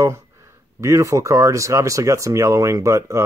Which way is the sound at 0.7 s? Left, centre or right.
Right.